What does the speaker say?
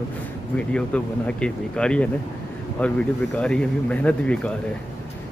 Video तो बना के बेकार ही है ना, और वीडियो बेकार ही है, मेहनत भी बेकार है।